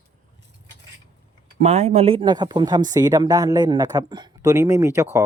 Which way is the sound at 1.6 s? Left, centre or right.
Right.